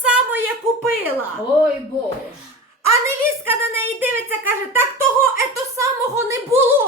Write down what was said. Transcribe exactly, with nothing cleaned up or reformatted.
Самое купила. Ой, Боже. А невістка на неї дивиться, каже, так того ето самого не було.